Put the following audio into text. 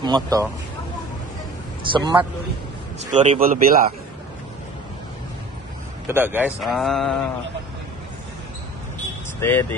Motor. Semat 10,000 lebih lah. Tidak guys. Steady.